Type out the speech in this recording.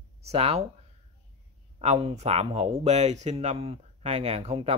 6. Ông Phạm Hữu B, sinh năm 2000.